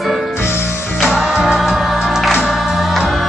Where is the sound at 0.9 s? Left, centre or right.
Centre.